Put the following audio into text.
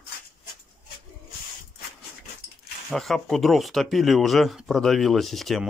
Охапку дров стопили, уже продавила систему.